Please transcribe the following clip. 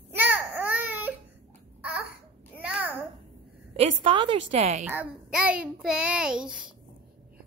No. No. It's Father's Day. Day.